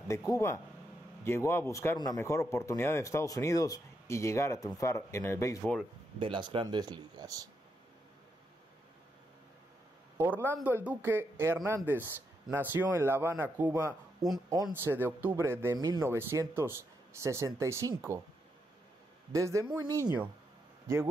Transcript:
De Cuba, llegó a buscar una mejor oportunidad en Estados Unidos y llegar a triunfar en el béisbol de las Grandes Ligas. Orlando el Duque Hernández nació en La Habana, Cuba, un 11 de octubre de 1965. Desde muy niño llegó